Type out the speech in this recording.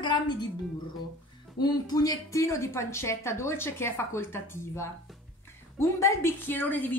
Grammi di burro, un pugnettino di pancetta dolce che è facoltativa, un bel bicchierone di vino.